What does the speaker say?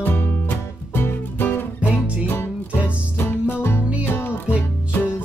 Painting testimonial pictures.